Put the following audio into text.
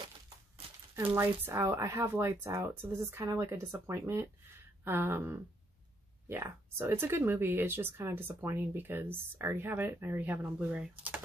And Lights Out. I have Lights Out, so this is kind of like a disappointment. Yeah, so it's a good movie. It's just kind of disappointing because I already have it, and I already have it on Blu-ray.